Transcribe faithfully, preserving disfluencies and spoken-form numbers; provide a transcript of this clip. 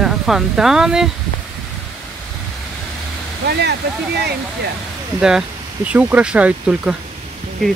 Фонтаны. Валя, потеряемся. Да, еще украшают только. Перед